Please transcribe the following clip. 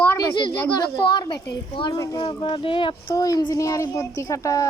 পাওয়ার battery লাগবে, পাওয়ার battery, পাওয়ার battery. বাবারে, এত ইঞ্জিনিয়ারিং বুদ্ধি খাটা।